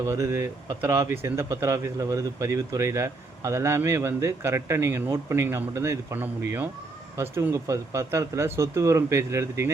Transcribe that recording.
வருது, பத்திர ஆஃபீஸ் எந்த பத்திர ஆஃபீஸில் வருது, பதிவுத்துறையில், அதெல்லாமே வந்து கரெக்டாக நீங்கள் நோட் பண்ணிங்கன்னா மட்டும்தான் இது பண்ண முடியும். ஃபஸ்ட்டு உங்கள் பத்திரத்தில் சொத்து விவரம் பேஜில் எடுத்துட்டிங்கன்னா.